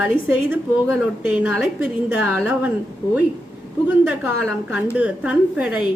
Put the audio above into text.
வழி செய்து போகலொட்டேன் அலைப்பிரிந்த அளவன் போய் புகுந்த காலம் கண்டு தன் பெடை.